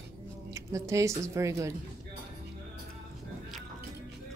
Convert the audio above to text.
The taste is very good.